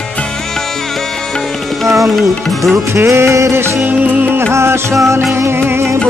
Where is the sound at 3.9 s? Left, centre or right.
Right.